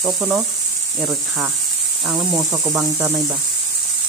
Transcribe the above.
Tophano rwkha. Ang le moso kwbang chanai ba.